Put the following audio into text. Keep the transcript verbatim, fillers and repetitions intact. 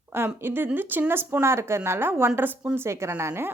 இது வந்து சின்ன ஸ்பூனாக இருக்கிறதுனால ஒன்றரை ஸ்பூன் சேர்க்குறேன் நான்.